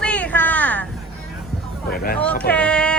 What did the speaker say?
4ค่ะ เปิดไหม โอเค